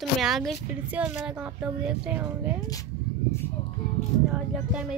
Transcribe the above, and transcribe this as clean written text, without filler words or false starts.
तो मैं आ गई फिर से और मेरा गाँव आप लोग देख रहे होंगे। और लगता है मेरी।